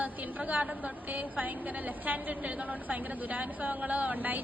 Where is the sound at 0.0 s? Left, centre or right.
Right.